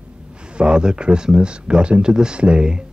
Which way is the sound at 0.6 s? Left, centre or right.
Right.